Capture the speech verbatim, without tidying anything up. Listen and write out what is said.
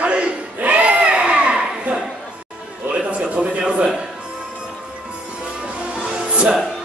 えー、俺たちが止めてやるぜ。さあ。